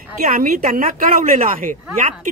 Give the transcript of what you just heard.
की आम्ही त्यांना कळवलेलं आहे. यात.